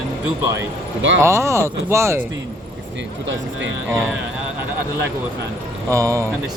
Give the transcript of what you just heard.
In Dubai. Dubai. 아, 두바이. 16. 16, 2016. And, yeah, at a Lego event. 어. And they